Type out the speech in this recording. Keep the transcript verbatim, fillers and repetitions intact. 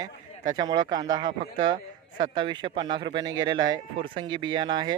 त्याच्यामुळं कांदा हा फक्त सत्तावीसशे पन्नास रुपयाने गेलेला आहे. फुरसंगी बियाणं आहे.